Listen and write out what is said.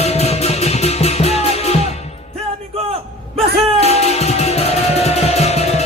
대한민국 만세!